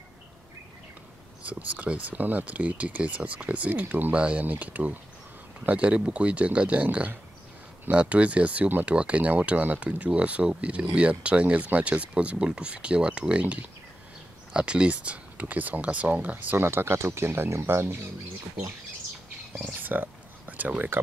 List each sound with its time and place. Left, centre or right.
1.4 s speech: right
16.6 s speech: right
19.5 s speech: right